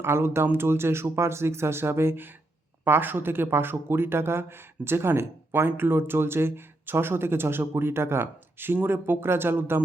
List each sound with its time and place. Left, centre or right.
0.0 s speech: right